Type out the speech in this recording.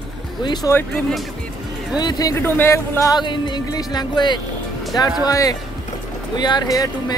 We think to make vlog in English language. That's why we are here to make.